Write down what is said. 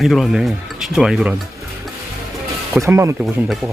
많이 들어왔네. 진짜 많이 들어왔네. 거의 3만원대 보시면 될 것 같아요.